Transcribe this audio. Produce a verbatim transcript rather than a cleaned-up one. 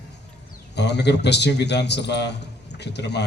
ભાવનગર પશ્ચિમ વિધાનસભા ક્ષેત્રમાં.